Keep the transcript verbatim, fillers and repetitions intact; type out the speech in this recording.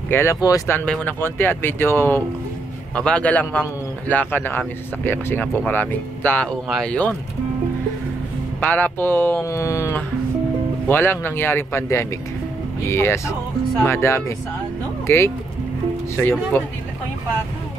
Kaya lang po, standby muna konti at medyo mabagal lang ang lakad ng aming sasakyan kasi nga po maraming tao ngayon. Para pong walang nangyaring pandemic. Yes, madami. Okay? So yun po.